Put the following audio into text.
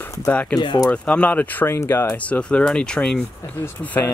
Back and forth. I'm not a train guy, so if there are any train fans.